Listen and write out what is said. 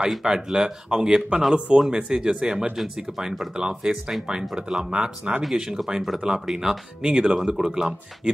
ஐபேட்ல அவங்க எப்பனாலும் phone messages எமர்ஜென்சிக்கு பயன்படுத்தலாம், ஃபேஸ் டைம் பயன்படுத்தலாம், மேப்ஸ் நேவிகேஷனுக்கு பயன்படுத்தலாம் அப்படின்னா நீங்க இதுல வந்து கொடுக்கலாம்.